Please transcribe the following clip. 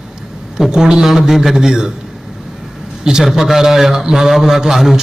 പൊക്കോളുന്നാണ് അദ്ദേഹം കരുതിയത്. ഈ ചെറുപ്പക്കാരായ മാതാപിതാക്കൾ ആലോചിച്ചു.